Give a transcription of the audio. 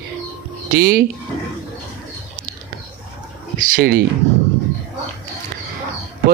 টি সিঁড়ি।